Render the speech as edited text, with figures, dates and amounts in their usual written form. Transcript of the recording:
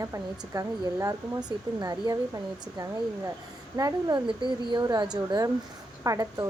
பண்ணி வச்சுருக்காங்க. எல்லாருக்குமா சேர்த்து நிறையாவே பண்ணி வச்சுருக்காங்க. இங்கே நடுவில் வந்துட்டு ரியோ ராஜோட படத்தோ.